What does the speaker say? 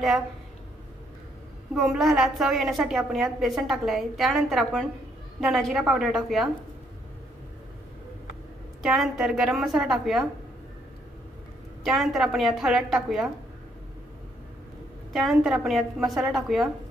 आपल्या बोंबलाला चव येण्यासाठी आपण यात बेसन टाकलं आहे. त्यानंतर आपण धनाजिरा पावडर टाकूया. त्यानंतर गरम मसाला टाकूया. त्यानंतर आपण यात हळद टाकूया. त्यानंतर आपण यात मसाला टाकूया.